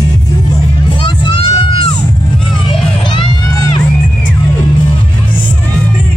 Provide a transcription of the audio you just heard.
You love monster trucks? Yeah, I love them too. They're so big.